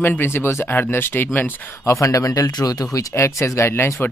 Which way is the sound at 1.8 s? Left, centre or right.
Left.